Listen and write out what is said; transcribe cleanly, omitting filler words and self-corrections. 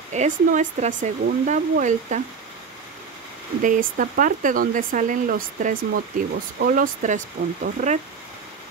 Es nuestra segunda vuelta de esta parte donde salen los tres motivos o los tres puntos red.